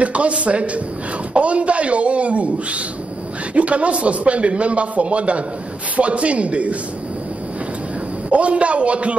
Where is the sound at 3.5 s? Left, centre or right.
Right.